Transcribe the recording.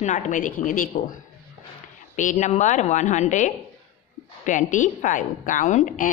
Not में देखेंगे। देखो, page number 125, count.